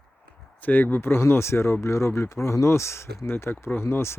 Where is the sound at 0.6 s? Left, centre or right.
Left.